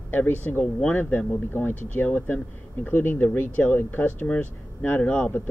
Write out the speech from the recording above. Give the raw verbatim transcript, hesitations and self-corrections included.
Every single one of them will be going to jail with them, including the retail and customers. Not at all, but the